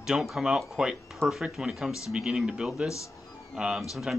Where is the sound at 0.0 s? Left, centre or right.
Centre.